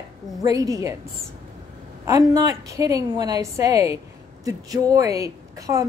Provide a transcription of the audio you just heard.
Radiance. I'm not kidding when I say the joy comes.